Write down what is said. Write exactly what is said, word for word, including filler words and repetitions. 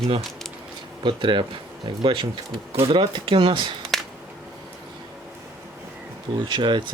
Потреб. Як бачимо, такі квадратики у нас. Получається.